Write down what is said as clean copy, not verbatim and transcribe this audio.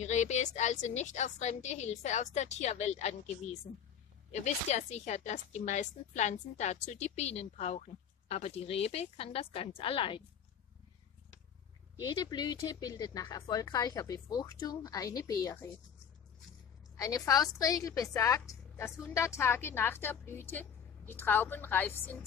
Die Rebe ist also nicht auf fremde Hilfe aus der Tierwelt angewiesen. Ihr wisst ja sicher, dass die meisten Pflanzen dazu die Bienen brauchen, aber die Rebe kann das ganz allein. Jede Blüte bildet nach erfolgreicher Befruchtung eine Beere. Eine Faustregel besagt, dass 100 Tage nach der Blüte die Trauben reif sind.